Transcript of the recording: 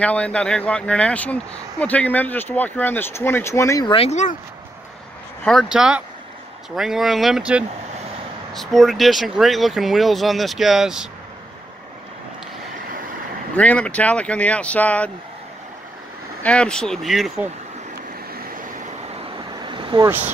Callahan down here at Glockner in Ashland. I'm going to take a minute just to walk you around this 2020 Wrangler. Hardtop. It's a Wrangler Unlimited. Sport Edition. Great looking wheels on this, guys. Granite metallic on the outside. Absolutely beautiful. Of course,